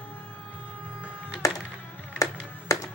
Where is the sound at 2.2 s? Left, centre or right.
Left.